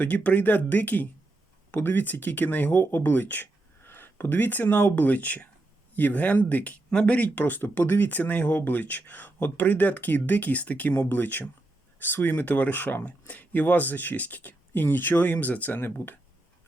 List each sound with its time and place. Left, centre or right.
0.0 s speech: left